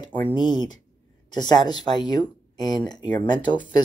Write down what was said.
Or need to satisfy you in your mental, physical.